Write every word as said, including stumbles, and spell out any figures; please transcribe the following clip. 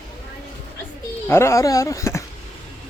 अरे अरे अरे.